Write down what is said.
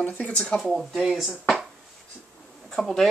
I think it's a couple of days. A couple days.